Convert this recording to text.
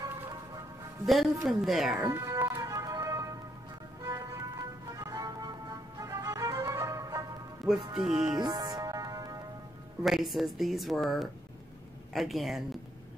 Then from there, with these races, these were, again,